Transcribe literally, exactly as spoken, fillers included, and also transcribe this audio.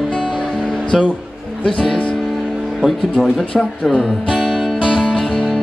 So this is I Can Drive a Tractor.